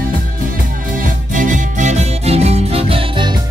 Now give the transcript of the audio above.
(no speech)